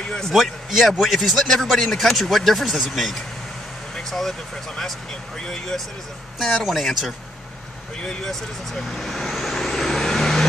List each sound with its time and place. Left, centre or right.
0.3 s a man's voice: centre
3.9 s air conditioning: centre
5.4 s a man's voice: centre
8.0 s vehicle: centre